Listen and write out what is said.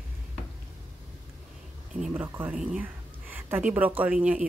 Ini brokolinya. Tadi brokolinya